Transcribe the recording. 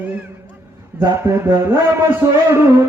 जात धर्म सोडून.